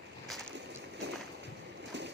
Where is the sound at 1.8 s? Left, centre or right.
Right.